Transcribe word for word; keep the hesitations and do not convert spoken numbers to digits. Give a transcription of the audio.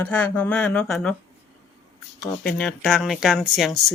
ทางเข้ามาเนาะค่ะเนาะ ก็เป็นแนวทางในการเสี่ยงซื้อ